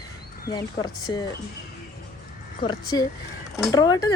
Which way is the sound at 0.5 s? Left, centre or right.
Centre.